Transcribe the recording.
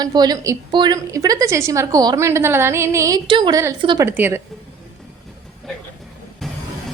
പോലും ഇപ്പോഴും ഇവിടുത്തെ ചേച്ചിമാർക്ക് ഓർമ്മയുണ്ടെന്നുള്ളതാണ് എന്നെ ഏറ്റവും കൂടുതൽ അത്ഭുതപ്പെടുത്തിയത്.